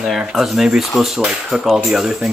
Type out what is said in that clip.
There. I was maybe supposed to like cook all the other things.